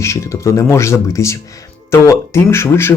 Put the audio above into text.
Тобто не можеш забитись, то тим швидше.